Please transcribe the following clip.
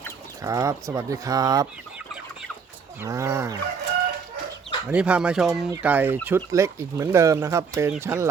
ครับ สวัสดีครับ วันนี้พามาชมไก่ชุดเล็กอีกเหมือนเดิมนะครับ เป็นชั้น